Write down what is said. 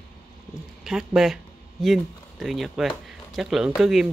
HP zin từ Nhật về, chất lượng cứ ghim.